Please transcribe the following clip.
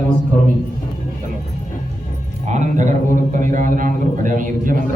నమస్కరోమి. ఆనందకర్పూరత్వ నీరాజనాన్ని సమర్పయామి. దివ్యమంత్ర.